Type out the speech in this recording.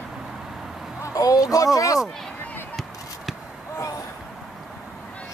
Oh, go, Jess!